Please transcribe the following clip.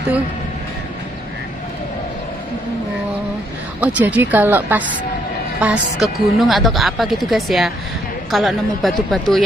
Tuh. Oh, jadi kalau pas ke gunung atau ke apa gitu guys ya, kalau nemu batu-batu.